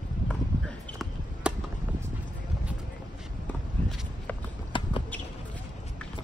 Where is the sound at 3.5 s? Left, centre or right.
Centre.